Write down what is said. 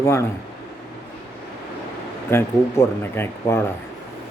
વાણે કંઈક ઉપર ને કંઈક પાળા.